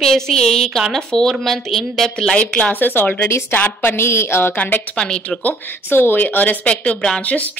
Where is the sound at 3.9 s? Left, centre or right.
Left.